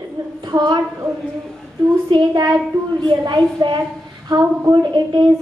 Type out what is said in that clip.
Thought to say that, to realize that how good it is.